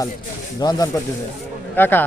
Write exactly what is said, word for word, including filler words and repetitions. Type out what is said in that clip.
জন জন করতেছে কাকা।